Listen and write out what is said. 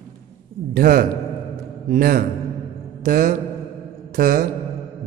ಢ, ನ, ತ, ಥ.